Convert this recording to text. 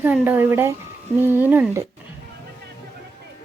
കണ്ടോ, ഇവിടെ മീനുണ്ട്.